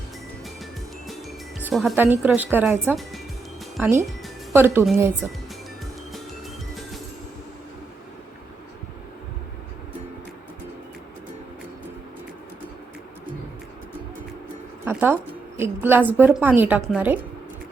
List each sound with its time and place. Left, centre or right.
0.6 s music: centre
1.6 s a woman's voice: centre
14.8 s a woman's voice: centre